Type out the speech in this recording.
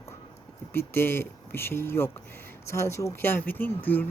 Bir de bir şey yok. Sadece o kıyafetin görünüşü.